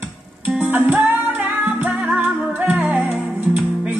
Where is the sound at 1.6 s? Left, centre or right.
Centre.